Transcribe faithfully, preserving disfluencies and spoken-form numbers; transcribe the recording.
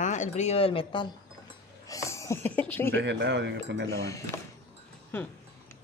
Ah, el brillo del metal. De ese lado tienen que poner la banquita. Hmm.